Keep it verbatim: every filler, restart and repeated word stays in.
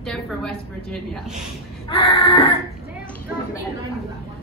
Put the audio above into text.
They're for West Virginia.